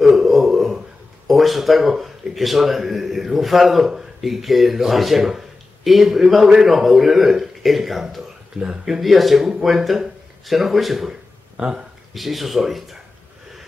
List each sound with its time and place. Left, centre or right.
0.0 s a sound: centre
1.2 s a man's voice: centre
8.6 s speech: right
9.0 s speech: centre
11.5 s speech: right
12.1 s speech: centre